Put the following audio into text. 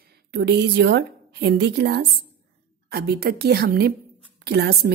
Today is your Hindi class. अभी तक की हमने क्लास में।